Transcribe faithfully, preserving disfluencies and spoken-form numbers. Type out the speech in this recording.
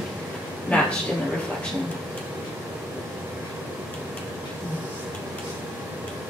Matched in the reflection.